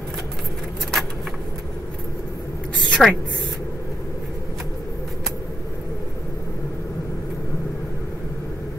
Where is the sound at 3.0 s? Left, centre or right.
Centre.